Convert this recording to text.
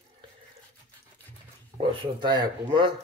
O să o tai acum.